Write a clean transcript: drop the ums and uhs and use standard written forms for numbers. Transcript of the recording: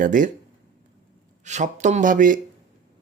সপ্তমভাবে।